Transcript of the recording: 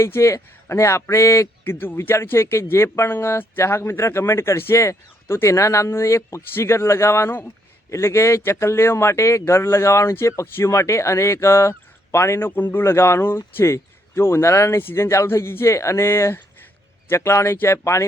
છે. અને આપણે કીધું, વિચાર્યું છે કે જે પણ ચાહક મિત્ર કમેન્ટ કરશે તો તેના નામનું એક પક્ષી ઘર લગાવવાનું, એટલે કે ચકલીઓ માટે ઘર લગાવવાનું છે પક્ષીઓ માટે, અને એક પાણીનું કુંડું લગાવવાનું છે. જો ઉનાળાની સિઝન ચાલુ થઈ ગઈ છે અને ચકલાઓને ક્યાંય પાણી.